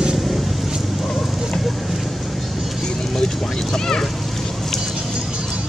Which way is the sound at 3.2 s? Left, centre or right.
Left.